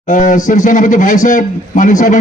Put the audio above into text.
Sarsenapati भाईसाहेब Mane.